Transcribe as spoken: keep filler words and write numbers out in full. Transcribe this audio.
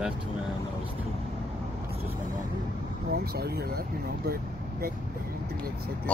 Left when I was two. It's just my mom. Well, I'm sorry to hear that, you know, but that, I don't think that's like the.